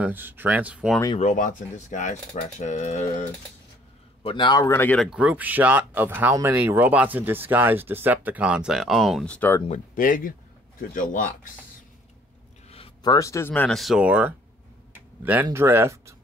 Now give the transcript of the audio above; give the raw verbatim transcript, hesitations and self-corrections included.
Transforming Robots in Disguise Precious. But now we're gonna get a group shot of how many Robots in Disguise Decepticons I own, starting with Big to Deluxe. First is Menasor, then Drift,